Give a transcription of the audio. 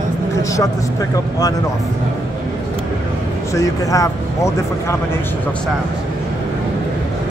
You could shut this pickup on and off. So you could have all different combinations of sounds.